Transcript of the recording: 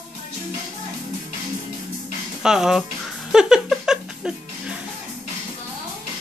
Uh-oh.